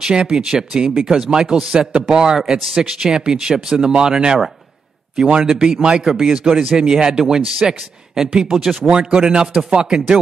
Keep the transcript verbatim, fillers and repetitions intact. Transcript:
Championship team because Michael set the bar at six championships in the modern era. If you wanted to beat Mike or be as good as him, you had to win six, and people just weren't good enough to fucking do